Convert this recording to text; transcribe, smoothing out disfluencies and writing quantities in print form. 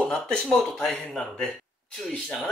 なってしまうと大変なので、注意しながら。